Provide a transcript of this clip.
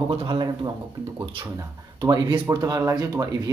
করতে ভালো লাগে না, তুমি অঙ্ক কিন্তু করছোই না। তোমার ইভিএস পড়তে ভালো লাগছে, তোমার ইভিএস।